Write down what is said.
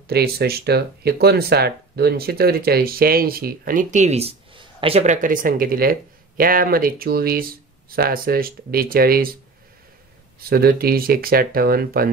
63, 59, 244, 86 आणि 23 अशा प्रकारे संख्या दिल्या आहेत. यामध्ये 24, 66, 42, 37, 158,